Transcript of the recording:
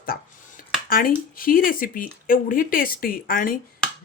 आणि ही रेसिपी एवढी टेस्टी आणि